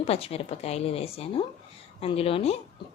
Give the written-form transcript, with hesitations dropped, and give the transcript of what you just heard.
పచ్చిమిరపకాయలు వేసాను. అందులోనే.